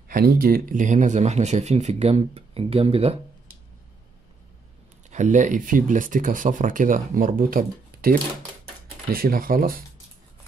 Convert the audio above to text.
هنيجي لهنا زي ما إحنا شايفين في الجنب ده هنلاقي فيه بلاستيكة صفرة كده مربوطة بتيب، نشيلها خالص.